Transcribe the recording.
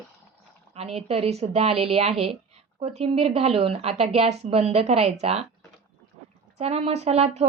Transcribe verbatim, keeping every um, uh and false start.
आणि तरीसुद्धा आलेली आहे. कोथिंबीर घालून आता गॅस बंद करायचा. चणा मसाला थो.